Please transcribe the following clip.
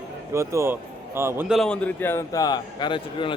ಇವತ್ತು ಒಂದಲ್ಲ ಒಂದು ರೀತಿಯಾದಂಥ ಕಾರ್ಯಚಟುವಟಿಕೆಗಳನ್ನ.